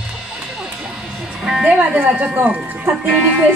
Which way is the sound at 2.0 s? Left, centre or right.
Right.